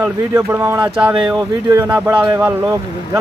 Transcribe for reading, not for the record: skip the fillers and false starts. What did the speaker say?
ویڈیو بݨواوݨا چاہوے، او ویڈیو جو نہ بݨاوے، ول لوگ۔